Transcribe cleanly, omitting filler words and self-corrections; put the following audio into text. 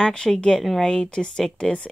Actually getting ready to stick this